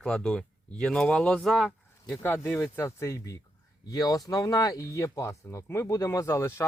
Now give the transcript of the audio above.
Прикладу, є нова лоза, яка дивиться в цей бік. Є основна і є пасинок. Ми будемо залишати.